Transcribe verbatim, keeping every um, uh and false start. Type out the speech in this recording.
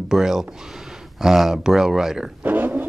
Braille, uh, Braille writer.